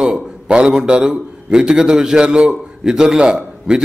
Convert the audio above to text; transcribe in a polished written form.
పాల్గొంటారు. వ్యక్తిగత విషయాల్లో ఇతరుల